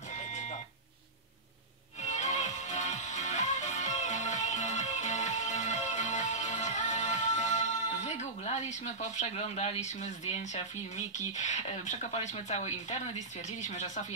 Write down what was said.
Wygooglaliśmy, poprzeglądaliśmy zdjęcia, filmiki, przekopaliśmy cały internet i stwierdziliśmy, że Sofii